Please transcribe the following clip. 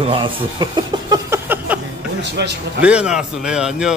나왔어. 오늘 집안 식구 다. 레아 나왔어. 레아 안녕.